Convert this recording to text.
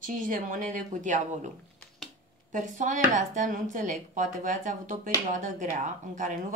5 de monede cu diavolul. Persoanele astea nu înțeleg, poate voi ați avut o perioadă grea în care nu